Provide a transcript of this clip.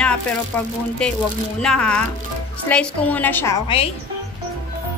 Pero pag hindi, wag muna ha. Slice ko muna siya, okay?